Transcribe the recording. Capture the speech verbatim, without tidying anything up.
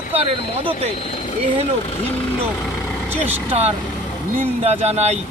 সরকারের মদতে এহেন ঘৃণ্য চেষ্টার নিন্দা জানাই।